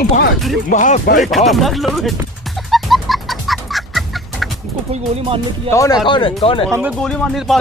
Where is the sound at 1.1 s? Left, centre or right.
Centre.